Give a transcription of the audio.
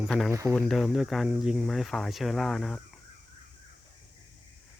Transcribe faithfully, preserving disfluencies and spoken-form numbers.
ผนังปูนเดิมด้วยการยิงไม้ฝาเชอร่านะครับ